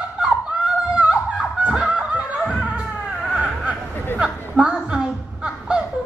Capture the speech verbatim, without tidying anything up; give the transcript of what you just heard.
ม้าใคร